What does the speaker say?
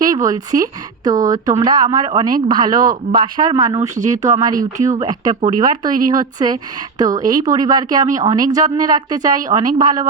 বলছি। তো তোমরা আমার অনেক ভালোবাসার মানুষ, যেহেতু আমার ইউটিউব একটা পরিবার তৈরি হচ্ছে, তো এই পরিবারকে আমি অনেক যত্নে রাখতে চাই, অনেক ভালো।